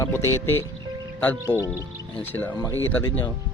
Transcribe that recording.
Butete, tadpole. Ayan sila. Makikita din nyo.